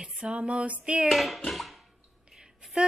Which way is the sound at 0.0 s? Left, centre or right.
Right.